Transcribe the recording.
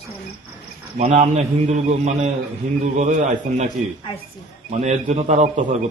মানে আপনি হিন্দুর ঘরে আইছেন নাকি? আইছি। মানে এর জন্য তারা অত্যাচার।